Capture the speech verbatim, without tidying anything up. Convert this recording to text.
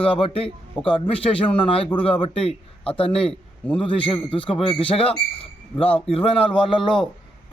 కాబట్టి, ఒక అడ్మినిస్ట్రేషన్ ఉన్న నాయకుడు కాబట్టి అతన్ని ముందు దిశ తీసుకుపోయే దిశగా రా ఇరవై నాలుగు వార్డులలో.